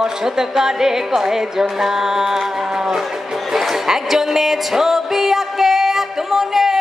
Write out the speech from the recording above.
বসত করে কয়জনা। একজনে ছবি আঁকে এক মনে।